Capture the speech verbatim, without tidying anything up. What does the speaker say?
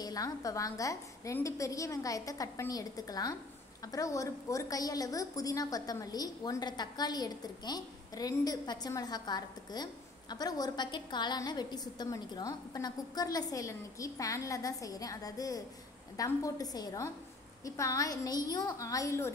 செய்யலாம். இப்போ வாங்க, ரெண்டு பெரிய வெங்காயத்தை கட் பண்ணி எடுத்துக்கலாம். அப்புறம் ஒரு ஒரு கையளவு புதினா கொத்தமல்லி, ஒன்றரை தக்காளி எடுத்திருக்கேன், ரெண்டு பச்சை மிளகாய் காரத்துக்கு. அப்புறம் ஒரு பக்கெட் காளானை வெட்டி சுத்தம் பண்ணிக்கிறோம். இப்போ நான் குக்கரில் செய்யல, இன்னைக்கு பேனில் தான் செய்கிறேன், அதாவது தம் போட்டு செய்கிறோம். இப்போ ஆயில் நெய்யும் ஆயிலும்.